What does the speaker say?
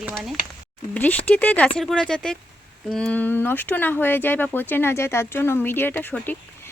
পরিমাণে। বৃষ্টিতে গাছের গোড়া যাতে নষ্ট না হয়ে যায় বা পচে না যায়, তার জন্য মিডিয়াটা সঠিক।